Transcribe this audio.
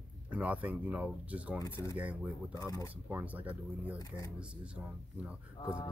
I think, just going into this game with the utmost importance, like I do any other game, is going to, put us in